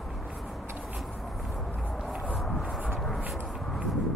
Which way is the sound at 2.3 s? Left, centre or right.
Centre.